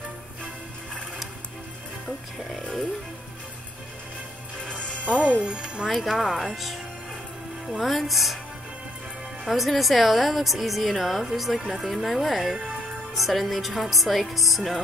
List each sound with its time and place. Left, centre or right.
4.6 s music: left
5.4 s speech: centre
5.9 s a woman's voice: centre
9.5 s a woman's voice: centre